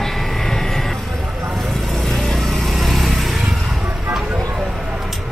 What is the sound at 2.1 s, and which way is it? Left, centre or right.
Vehicle, centre.